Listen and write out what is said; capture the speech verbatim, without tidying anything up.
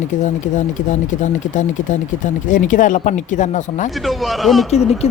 நிற்கிதா நிற்கிதா நிற்கிதா நிற்கிதா நிற்கிதா நிற்கிதா நிற்கிதா நிற்கிதா. ஏ நிற்கிதா இல்லைப்பா, நிற்கிதான்னு தான் சொன்னேன். ஏ நிற்கிது நிற்கிது.